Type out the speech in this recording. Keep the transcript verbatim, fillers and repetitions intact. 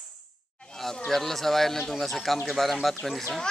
आ PRL साहब oil तो उनका से काम के बारे में बात करनी से।